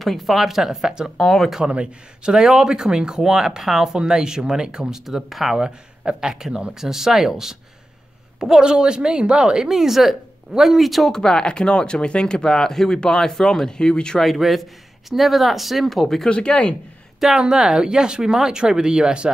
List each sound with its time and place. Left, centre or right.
0.0 s speech: centre
1.1 s speech: centre
1.7 s speech: right
2.3 s speech: centre
5.6 s speech: right
9.7 s speech: centre
11.1 s speech: centre
14.2 s speech: centre
16.3 s speech: left
17.4 s speech: centre